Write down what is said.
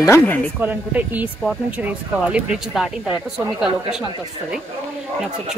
రండి. తీసుకోవాలనుకుంటే ఈ స్పాట్ నుంచి తీసుకోవాలి, బ్రిడ్జ్ దాటిన తర్వాత. సో మీకు ఆ లొకేషన్ అంతా వస్తుంది. నేను ఒకసారి.